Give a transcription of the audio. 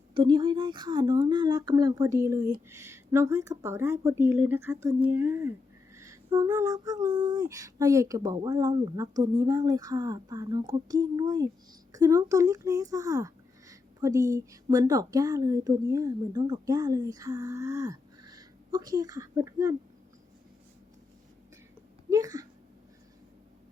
ตัวนี้ห้อยได้ค่ะ น้องน่ารักกำลังพอดีเลย น้องห้อยกระเป๋าได้พอดีเลยนะคะ ตัวเนี้ย น้องน่ารักมากเลย เราอยากจะบอกว่าเราหลงรักตัวนี้มากเลยค่ะตาน้องก็กิ้งด้วย คือน้องตัวเล็กๆอะค่ะ พอดีเหมือนดอกหญ้าเลยตัวเนี้ยเหมือนน้องดอกหญ้าเลยค่ะ โอเคค่ะเพื่อนๆเนี่ยค่ะ